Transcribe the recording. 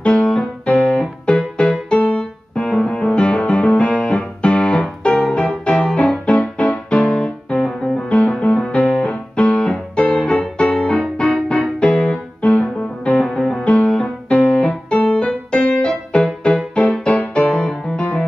(no speech)